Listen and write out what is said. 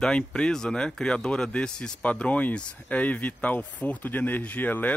Da empresa, né, criadora desses padrões, é evitar o furto de energia elétrica.